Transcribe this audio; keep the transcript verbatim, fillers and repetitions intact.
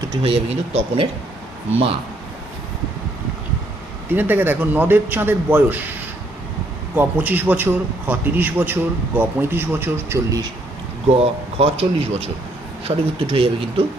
উত্তরটি হয়ে যাবে কিন্তু তপনের মা। তিনের দাগে দেখো, নদের চাঁদের বয়স ক পঁচিশ বছর, খ তিরিশ বছর, গ পঁয়ত্রিশ বছর, চল্লিশ, গ খ চল্লিশ বছর। সঠিক উত্তরটি হয়ে যাবে কিন্তু।